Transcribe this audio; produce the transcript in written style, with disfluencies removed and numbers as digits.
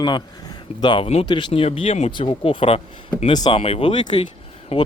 Да, внутрішній об'єм у цього кофра не самий великий.